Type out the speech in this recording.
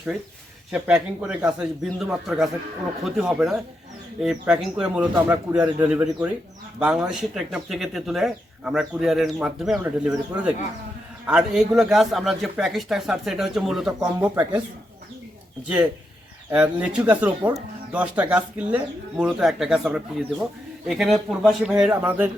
সহিত সে প্যাকিং করে গাছের বিন্দুমাত্র গাছের কোনো ক্ষতি হবে না। এই প্যাকিং করে মূলত আমরা কুরিয়ারে ডেলিভারি করি। বাংলাদেশের টেকনাফ থেকে তেঁতুলে আমরা কুরিয়ারের মাধ্যমে আমরা ডেলিভারি করে থাকি। আর এইগুলো গাছ আমরা যে প্যাকেজটা ছাড়ছে এটা হচ্ছে মূলত কম্বো প্যাকেজ, যে লিচু গাছের ওপর 10টা গাছ কিনলে মূলত একটা গাছ আমরা ফিরিয়ে দেবো। এখানে প্রবাসী ভাইয়ের আমাদের।